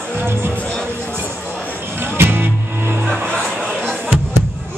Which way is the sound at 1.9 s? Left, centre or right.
Right.